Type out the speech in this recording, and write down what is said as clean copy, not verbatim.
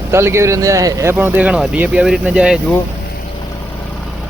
તલ કેવી રીતના જાય એ પણ દેખાણો. ડીએપી આવી રીતના જાય, જુઓ.